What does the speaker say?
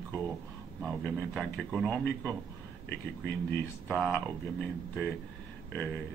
Ma ovviamente anche economico, e che quindi sta ovviamente